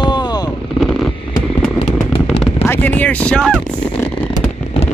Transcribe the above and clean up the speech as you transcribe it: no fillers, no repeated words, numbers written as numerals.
I can hear shots.